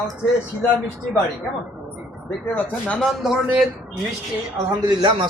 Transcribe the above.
হচ্ছে শিলা মিষ্টি বাড়ি, কেমন দেখতে পাচ্ছেন নানান ধরনের মিষ্টি, আলহামদুলিল্লাহ।